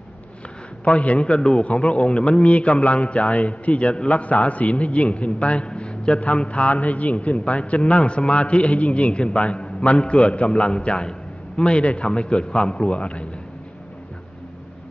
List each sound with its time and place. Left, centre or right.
0.8 s a man's voice: left